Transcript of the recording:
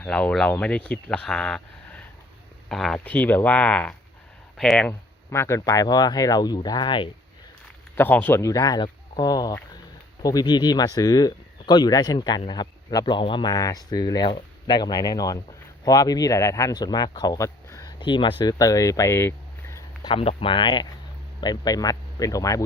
เราไม่ได้คิดราคา ที่แบบว่า แพงมากเกินไปเพราะว่าให้เราอยู่ได้ เจ้าของสวนอยู่ได้แล้วก็ พวกพี่ๆที่มาซื้อก็อยู่ได้เช่นกันนะครับ รับรองว่ามาซื้อแล้วได้กำไรแน่นอน เพราะว่าพี่ๆหลายๆท่านส่วนมากเขาก็ ที่มาซื้อเตยไป ทำดอกไม้ ไปมัดเป็นดอกไม้บู